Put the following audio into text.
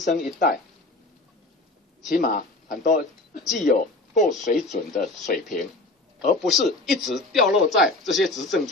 生一代，起码很多具有够水准的水平，而不是一直掉落在这些执政。